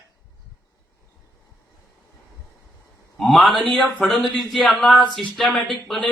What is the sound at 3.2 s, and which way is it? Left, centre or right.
Speech, centre.